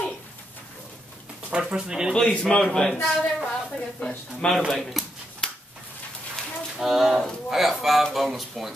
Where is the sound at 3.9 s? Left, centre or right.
Centre.